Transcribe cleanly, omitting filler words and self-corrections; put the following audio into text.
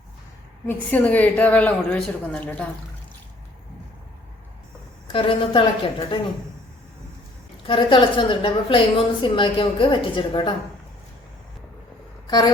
Mixie ഒന്ന് കഴിയിട്ട് വെള്ളം കൂടി ഒഴിച്ചെടുക്കുന്നുണ്ട് കേട്ടോ. കറി ഒന്ന് തിളക്കട്ടെ കേട്ടോ. ഇനി കറി തിളച്ച് വന്നിട്ടുണ്ട്. അപ്പോൾ ഫ്ലെയിം ഒന്ന് സിമ്മാക്കി നമുക്ക് വറ്റിച്ചെടുക്കാം കേട്ടോ. കറി.